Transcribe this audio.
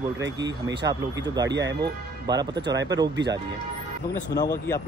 बोल रहे हैं कि हमेशा आप लोगों की जो गाड़ियाँ हैं वो बारापत्थर चौराहे पर रोक दी जा रही हैं। आप लोगों ने सुना होगा कि आप